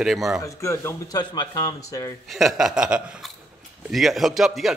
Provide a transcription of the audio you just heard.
Today, Mauro? That's good. Don't be touching my commissary. You got hooked up. You got.